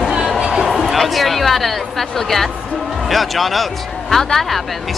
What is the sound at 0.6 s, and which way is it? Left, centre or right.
Speech, centre.